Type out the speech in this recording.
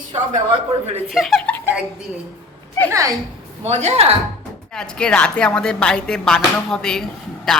সব ব্যবহার করে ফেলেছে একদিনে। নাই মজা। আজকে রাতে আমাদের বাড়িতে বানানো হবে।